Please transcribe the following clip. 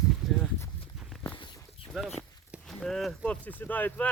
Зараз хлопці сідають.